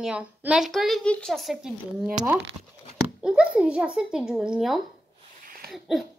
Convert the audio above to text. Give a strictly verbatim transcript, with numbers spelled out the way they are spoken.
Mercoledì diciassette giugno, no? In questo diciassette giugno.